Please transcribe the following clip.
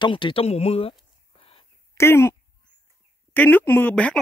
Trong mùa mưa, cái nước mưa bét nó.